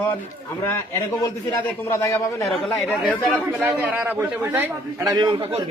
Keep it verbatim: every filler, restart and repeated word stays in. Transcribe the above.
আমরা এরকম বলতেছি না যে তোমরা জায়গা পাবে না, এরকম না। এটা যেহেতু একটা ঝামেলা হয়েছে, এরা এরা বসে বসে একটা মীমাংসা করবে।